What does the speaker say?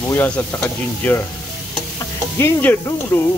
Sibuyas at saka ginger. Ginger dudu.